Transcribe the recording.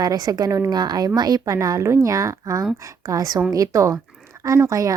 Para sa ganun nga ay maipanalo niya ang kasong ito. Ano kaya